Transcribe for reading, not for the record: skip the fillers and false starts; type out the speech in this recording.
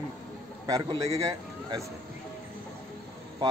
पैर को लेके गए ऐसे।